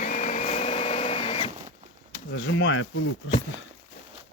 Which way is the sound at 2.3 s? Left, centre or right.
Left.